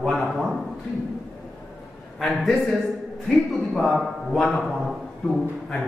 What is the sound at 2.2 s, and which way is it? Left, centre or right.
A man's voice, centre.